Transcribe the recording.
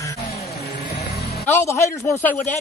All the haters want to say, well, that